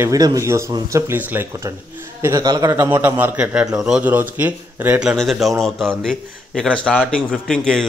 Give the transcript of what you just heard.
ఈ వీడియో మీకు యూస్ఫుల్ ఉంటే ప్లీజ్ లైక్ కొట్టండి. ఇక కలకడ టమోటా మార్కెట్ రేట్లో రోజు రోజుకి రేట్లు అనేది డౌన్ అవుతుంది. ఇక్కడ స్టార్టింగ్ 15 kg.